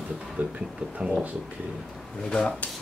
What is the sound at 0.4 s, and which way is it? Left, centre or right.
Speech, right.